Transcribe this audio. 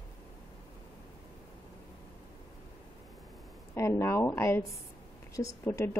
And now I'll just put a